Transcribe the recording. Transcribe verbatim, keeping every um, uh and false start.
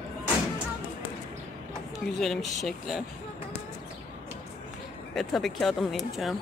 Güzelim çiçekler. Ve tabii ki adımlayacağım.